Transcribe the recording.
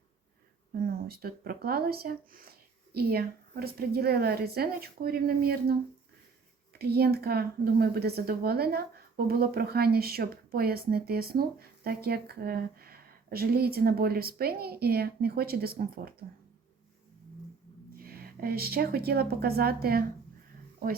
Воно ось тут проклалося. І розподілила резиночку рівномірно. Клієнтка, думаю, буде задоволена, бо було прохання, щоб пояс не тиснув, так як жаліється на болі в спині і не хоче дискомфорту. Ще хотіла показати ось.